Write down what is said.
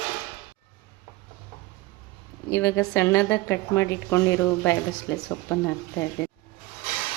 ಇವಾಗ ಸಣ್ಣದಾಗಿ ಕಟ್ ಮಾಡಿ ಇಟ್ಕೊಂಡಿರೋ ಬಾಯಿ ಬಸಳೆ ಸೊಪ್ಪನ್ನು ಹಾಕ್ತಾಯಿದ್ದೀನಿ.